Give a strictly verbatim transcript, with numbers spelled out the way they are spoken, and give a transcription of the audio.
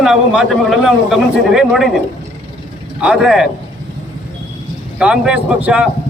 ನಾವು ಮಾಧ್ಯಮಗಳಲ್ಲಿ ನಾವು ಗಮನಿಸಿದ್ದೀವಿ, ನೋಡಿದ್ದೀವಿ. ಆದರೆ ಕಾಂಗ್ರೆಸ್ ಪಕ್ಷ.